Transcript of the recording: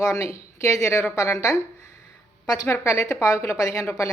బాగున్నాయి. కేజీ 20 రూపాయలంట. పచ్చిమిరపకాయలు అయితే పావు కిలో 15 రూపాయలు.